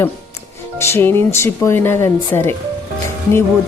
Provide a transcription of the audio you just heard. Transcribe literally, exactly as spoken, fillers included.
క్షీణించిపోయినా కానీ సరే, నీవు.